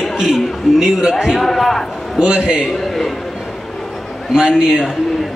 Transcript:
की नींव रखी, वो है माननीय।